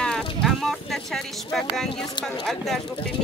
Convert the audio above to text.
Amorta charishpa kan Diospak altarkupi.